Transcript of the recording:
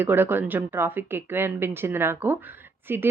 కూడా కొంచెం ట్రాఫిక్ ఎక్కువే అనిపించింది నాకు. సిటీ.